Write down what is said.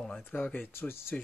了，大家可以自己。